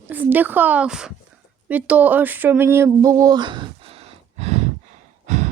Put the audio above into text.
Здихав від того, що мені було.